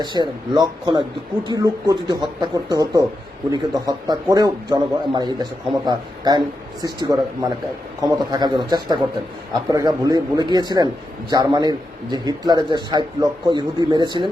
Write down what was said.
দেশের লক্ষ নয়, কোটি লক্ষ যদি হত্যা করতে হতো, উনি কিন্তু হত্যা করেও জনগণ মানে এই দেশের ক্ষমতা কায়েম সৃষ্টি করার মানে ক্ষমতা থাকার জন্য চেষ্টা করতেন। আপনারা ভুলে ভুলে গিয়েছিলেন জার্মানির যে হিটলারের যে 60 লক্ষ ইহুদি মেরেছিলেন?